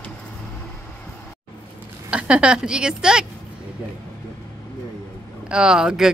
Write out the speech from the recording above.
Did you get stuck? Yeah, Daddy help you. There you go. Oh, good.